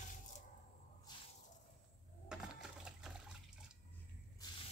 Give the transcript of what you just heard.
(no speech)